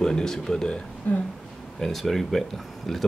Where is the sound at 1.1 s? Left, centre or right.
Left.